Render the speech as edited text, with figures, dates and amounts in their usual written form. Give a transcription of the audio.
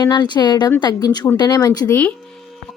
ప్రయాణాలు చేయడం తగ్గించుకుంటేనే మంచిది.